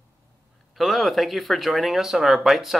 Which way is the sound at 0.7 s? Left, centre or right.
Centre.